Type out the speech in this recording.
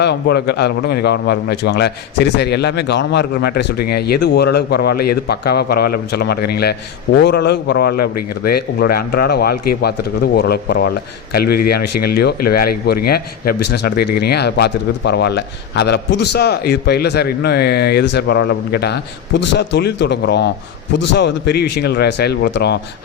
வம்பு வழக்கு அதில் மட்டும் கொஞ்சம் கவனமாக இருக்கணும்னு வச்சுக்கோங்களேன். சரி சார், எல்லாமே கவனமாக இருக்கிற மேட்டரே சொல்கிறீங்க, எது ஓரளவுக்கு பரவாயில்ல, எது பக்காவாக பரவாயில்ல அப்படின்னு சொல்ல மாட்டேங்கிறீங்களே. ஓரளவுக்கு பரவாயில்ல அப்படிங்கிறது உங்களுடைய அன்றாட வாழ்க்கையை பார்த்துட்டு இருக்கிறது ஓரளவுக்கு பரவாயில்ல. கல்வி ரீதியான விஷயங்கள்லையோ இல்லை வேலைக்கு போகிறீங்க, இல்லை பிஸ்னஸ் நடத்திட்டு இருக்கிறீங்க, அதை பார்த்துட்டு இருக்கிறது பரவாயில்ல. அதில் புதுசாக இப்போ இல்லை சார் இன்னும் எது சார் பரவாயில்ல அப்படின்னு கேட்டால், புதுசாக தொழில் தொடங்குகிறோம், புதுசாக வந்து பெரிய விஷயங்கள் செயல்படுத்துகிறோம்.